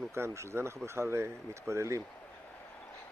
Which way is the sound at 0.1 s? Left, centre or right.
Right.